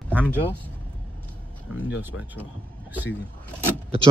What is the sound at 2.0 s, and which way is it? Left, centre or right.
Speech, centre.